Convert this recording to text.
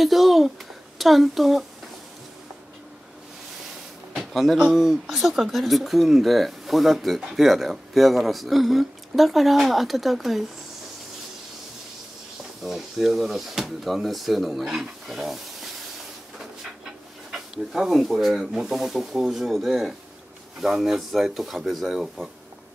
ど、ちゃんと。パネルあ、そうか、ガラス。で組んで、これだってペアだよ。ペアガラスだよ、これ。だから暖かい。ペアガラスで断熱性能がいいから。で、多分これもともと工場で断熱材と壁材を。